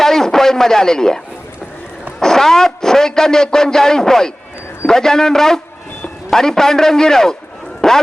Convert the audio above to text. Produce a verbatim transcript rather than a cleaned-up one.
चाळीस पॉईंट मध्ये आलेली आहे. सात सेकंद एकोणचाळीस पॉईंट. गजानन राऊत आणि पांडुरंगी राऊत. लाल.